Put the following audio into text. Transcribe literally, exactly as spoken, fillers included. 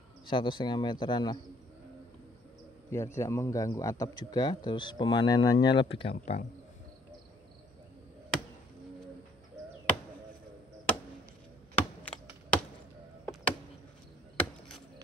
Satu setengah meteran lah, biar tidak mengganggu atap juga, terus pemanenannya lebih gampang.